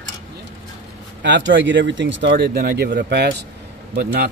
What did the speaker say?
After I get everything started, then I give it a pass, but not